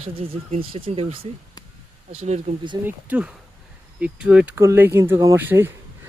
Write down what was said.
যে জিনিসটা চিন্তা করছি আসলে এরকম কিছু না, একটু একটু ওয়েট করলেই কিন্তু আমার সেই।